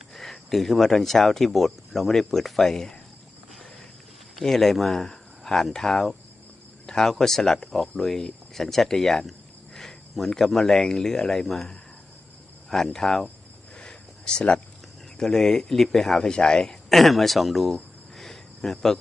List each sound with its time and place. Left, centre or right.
0.1 s speech: centre
4.4 s speech: centre
13.7 s a sound: centre
15.1 s speech: centre
16.9 s speech: centre
18.1 s cricket: centre